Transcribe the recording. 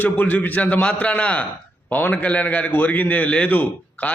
చెప్పులు చూపించినంత మాత్రాన పవన్ కళ్యాణ్ గారికి ఒరిగిందేమి లేదు.